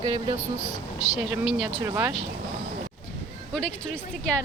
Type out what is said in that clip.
Görebiliyorsunuz, şehrin minyatürü var. Buradaki turistik yer.